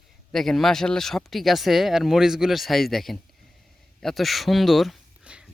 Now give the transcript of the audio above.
দেখেন মাশাআল্লাহ সবটি গাছে আর মরিচগুলোর সাইজ দেখেন এত সুন্দর।